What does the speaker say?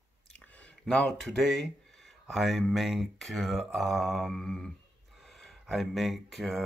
Now today I make